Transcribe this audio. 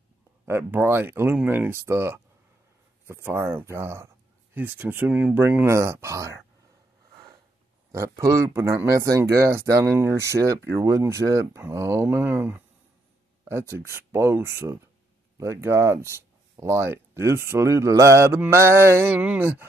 That bright, illuminating stuff. The fire of God. He's consuming and bringing it up higher. That poop and that methane gas down in your ship, your wooden ship, oh man, that's explosive. Let God's light, this little light of mine,